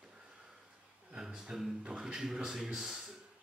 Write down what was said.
And then Dr. Jivaka sings.